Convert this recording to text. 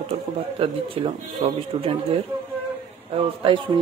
সতর্কবার্তা দিচ্ছিল সব স্টুডেন্টদের, তাই শুনলাম।